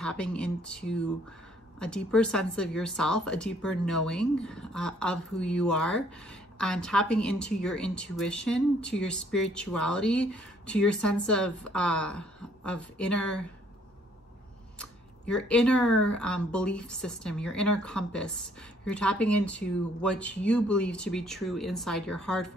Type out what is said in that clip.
Tapping into a deeper sense of yourself, a deeper knowing of who you are, and tapping into your intuition, to your spirituality, to your sense of your inner belief system, your inner compass. You're tapping into what you believe to be true inside your heart.